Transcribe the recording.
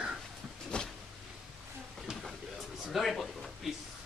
It's very important, please.